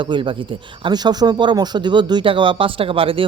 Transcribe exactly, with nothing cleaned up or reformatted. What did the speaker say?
কোয়েল পাখিতে। আমি সবসময় পরামর্শ দিব দুই টাকা বা পাঁচ টাকা বাড়ি দিয়ে।